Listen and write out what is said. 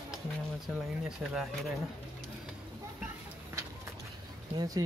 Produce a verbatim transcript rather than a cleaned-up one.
यहाँबाट चाहिँ लाइन यसरी राखेर होइन, यहाँ चाहिँ।